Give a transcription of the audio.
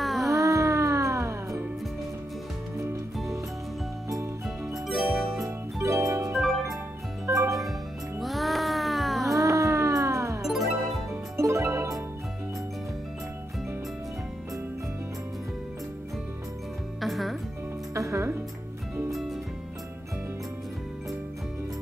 Wow. Wow. Uh-huh. Uh-huh.